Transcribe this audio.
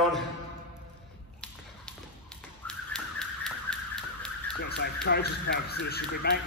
I was going to say, for coaches' purposes, should we make